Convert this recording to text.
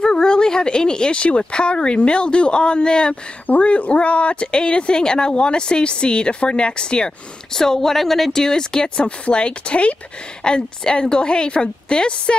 Really have any issue with powdery mildew on them, root rot, anything, and I want to save seed for next year. So what I'm going to do is get some flag tape and go, hey, from this